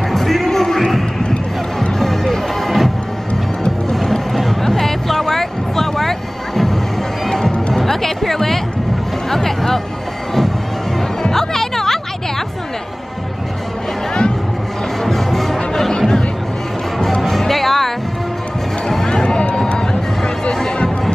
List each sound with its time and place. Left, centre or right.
0.1 s music: centre
3.9 s a sound: centre
7.2 s music: centre
11.2 s music: centre
15.0 s music: centre
17.2 s music: centre
19.2 s a sound: left